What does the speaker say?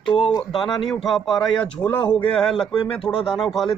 तो दाना नहीं उठा पा रहा या झोला हो गया है, लकवे में थोड़ा दाना उठा ले।